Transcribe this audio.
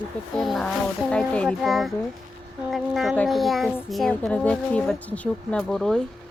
কেটে না, ওটা কাইটাই দিতে হবে। তো কাইটে দিতেছি। এখানে দেখতেই পাচ্ছেন শুকনা বড়ই।